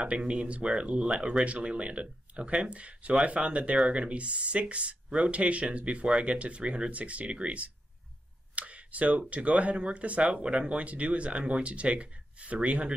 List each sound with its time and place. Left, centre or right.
0.0 s speech: right
8.5 s a sound: right
9.3 s speech: right